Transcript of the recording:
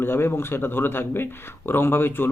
যাবে এবং সেটা ধরে থাকবে, ওরকমভাবেই চলবে।